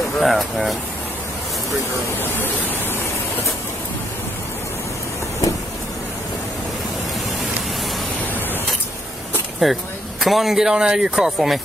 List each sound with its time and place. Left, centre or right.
0.2 s speech: centre
2.1 s a sound: left
9.6 s speech: centre